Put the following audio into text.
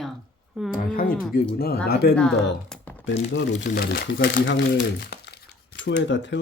아, 향이 두 개구나. 라벤더. 라벤더, 로즈마리 두 가지 향을 초에다 태우.